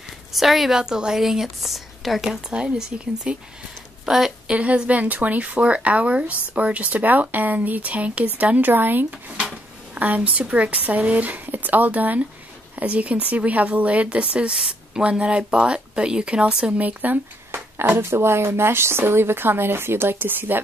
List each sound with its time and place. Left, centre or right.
0.3 s speech: centre
2.5 s speech: centre
4.6 s speech: right
9.4 s drawer open or close: right
10.5 s speech: right
17.9 s speech: right